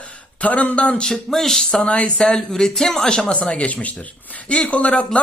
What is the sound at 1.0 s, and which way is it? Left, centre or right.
Speech, centre.